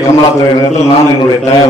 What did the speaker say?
கமலா திரையரங்கத்தில் நான் என்னுடைய தாயார்.